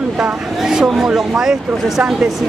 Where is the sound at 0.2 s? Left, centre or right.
Centre.